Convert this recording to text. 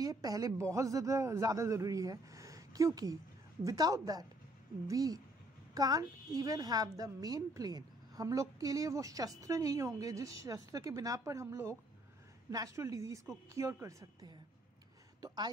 पहले बहुत ज़्यादा ज़्यादा ज़रूरी है, क्योंकि without that we can't even have the main plane. हम लोग के लिए वो शस्त्र नहीं होंगे जिस शस्त्र के बिना पर हम लोग नेचुरल डिजीज़ को क्योर कर सकते हैं। तो आई।